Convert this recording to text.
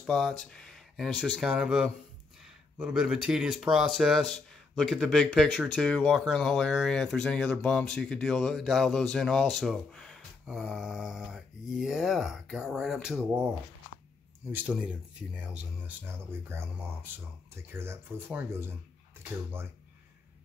Spots, and it's just kind of a little bit of a tedious process. Look at the big picture too, walk around the whole area. If there's any other bumps, you could dial those in also. Yeah, got right up to the wall. We still need a few nails in this now that we've ground them off, so take care of that before the flooring goes in. Take care, everybody.